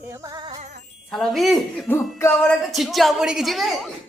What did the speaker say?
শালাবি বুক্কা আমার একটা ছিচ্চা পড়ে গেছি রে।